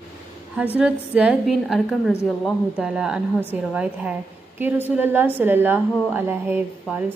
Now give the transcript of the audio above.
हज़रत ज़ैद बिन अरकम रज़ी अल्लाह तआला अन्हु से रवायत है कि रसूलुल्लाह सल्लल्लाहु अलैहि।